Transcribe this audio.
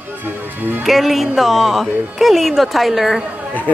Sí, es muy Qué lindo. Qué lindo, Tyler.